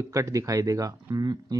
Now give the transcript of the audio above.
Cut दिखाई देगा।